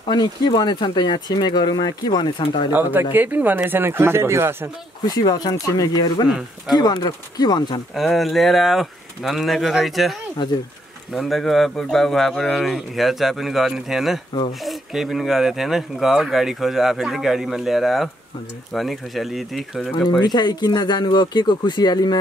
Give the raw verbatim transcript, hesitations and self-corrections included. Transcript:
अनि के भनेछन् त यहाँ छिमेकहरूमा के भनेछन् त अहिले? अब त केही पनि भनेको छैन, खुसियाली भएछन्। खुसी भएछन् छिमेकीहरू पनि। के भनेर के भन्छन्? लिएर आओ धन्यको रहेछ। हजुर। धन्दाको अब बाबु भए हेरचाह पनि गर्ने थिएन, केही पनि गरेको थिएन, गयो गाडी खोज्यो आफैले गाडीमा लिएर आयो भनी खुसियाली यति खोजेको। मिठाई किन्न जानुभयो के को खुसियालीमा?